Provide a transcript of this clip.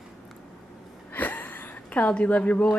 Kyle, do you love your boy?